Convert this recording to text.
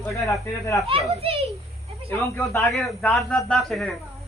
ওটা রাখতে হবে। এবং কেউ দাগের যার যার দাগ শেষে।